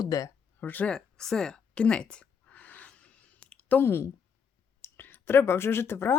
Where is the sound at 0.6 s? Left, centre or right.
Left.